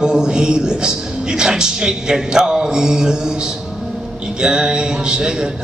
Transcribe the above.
Helix. You can't shake a doggy loose. You can't shake a